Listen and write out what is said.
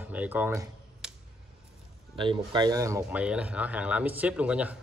Mẹ con này. Đây một cây này, một mẹ này, đó, hàng lá mít xếp luôn cả nhà.